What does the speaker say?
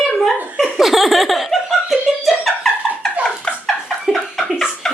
Mı?